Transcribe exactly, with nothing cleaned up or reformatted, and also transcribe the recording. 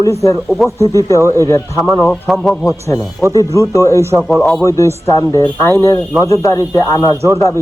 পুলিশের উপস্থিতিতেও এদের থামানো সম্ভব হচ্ছে না। অতি দ্রুত এই সকল অবৈধ স্ট্যান্ডের আইনের নজরদারিতে আনার জোর দাবি।